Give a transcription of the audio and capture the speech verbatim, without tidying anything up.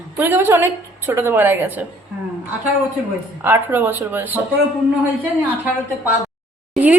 পুলিকা মাসি অনেক ছোটতে মারা গেছে। হ্যাঁ, আঠারো বছর বয়সে। আঠারো বছর বয়সে। সতেরো পূর্ণ হয়েছে, আমি আঠারোতে পা।